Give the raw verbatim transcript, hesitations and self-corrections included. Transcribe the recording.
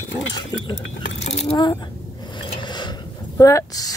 That's.